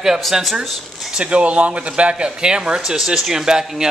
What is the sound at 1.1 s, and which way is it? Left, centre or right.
Speech, centre.